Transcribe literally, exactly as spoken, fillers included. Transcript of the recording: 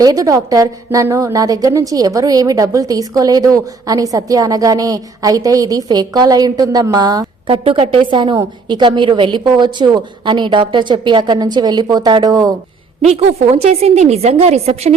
లేదు డాక్టర్, నన్ను నా దగ్గర నుంచి ఎవరూ ఏమి డబ్బులు తీసుకోలేదు అని సత్య అనగానే, అయితే ఇది ఫేక్ కాల్ అయి ఉంటుందమ్మా, కట్టు కట్టేశాను, ఇక మీరు వెళ్ళిపోవచ్చు అని డాక్టర్ చెప్పి అక్కడి నుంచి వెళ్ళిపోతాడు. నీకు ఫోన్ చేసింది నిజంగా రిసెప్షన్.